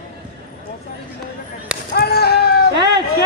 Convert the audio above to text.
Catch.